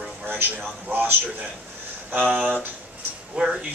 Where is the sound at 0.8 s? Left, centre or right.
Right.